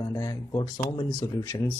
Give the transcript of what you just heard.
And I got so many solutions.